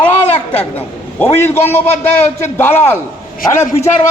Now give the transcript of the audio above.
দালাল একটা একদম। অভিজিৎ গঙ্গোপাধ্যায় হচ্ছে দালাল, তাহলে বিচার।